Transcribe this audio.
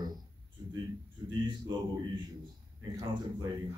To these global issues and contemplating.